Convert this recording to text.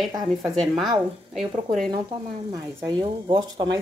Tava me fazendo mal, aí eu procurei não tomar mais. Aí eu gosto de tomar.